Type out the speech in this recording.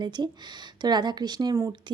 তো রাধাকৃষ্ণের মূর্তি।